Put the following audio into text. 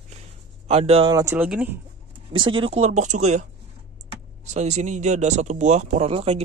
Ada laci lagi nih, bisa jadi cooler box juga ya. Setelah di sini dia ada satu buah portal kayak gini.